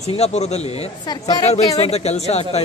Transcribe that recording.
ಸಿಂಗಾಪುರದಲ್ಲಿ ಸರ್ಕಾರ ಬೀಳಿಸುವಂತ ಕೆಲಸ ಆಗ್ತಾ.